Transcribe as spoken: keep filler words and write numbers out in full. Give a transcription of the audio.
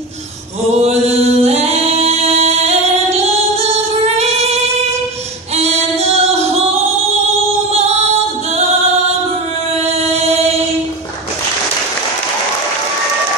O'er the land of the free and the home of the brave.